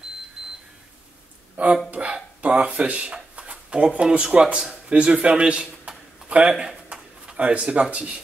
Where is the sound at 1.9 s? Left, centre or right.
Right.